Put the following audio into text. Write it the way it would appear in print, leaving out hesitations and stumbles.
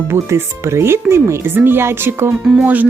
Бути спритними з м'ячиком можна.